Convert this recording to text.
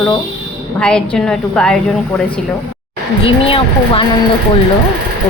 ভাইয়ের জন্য একটু আয়োজন করেছিল। জিমিও খুব আনন্দ করলো।